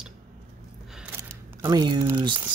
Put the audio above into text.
I'm going to use the